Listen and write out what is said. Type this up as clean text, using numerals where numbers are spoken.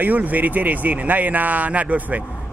Fayulu, vérité des urnes na ye na Adolphe.